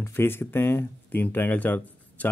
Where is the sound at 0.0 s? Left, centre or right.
Left.